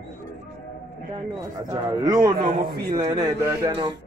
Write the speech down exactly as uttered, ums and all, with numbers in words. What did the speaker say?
Don't know. I just alone now I feel like that right now.